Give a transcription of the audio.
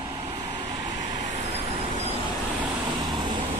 (no speech)